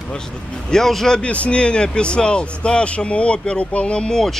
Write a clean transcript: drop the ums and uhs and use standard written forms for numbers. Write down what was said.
Я уже объяснение писал старшему оперу полномоченному.